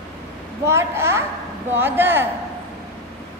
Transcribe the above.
What a bother.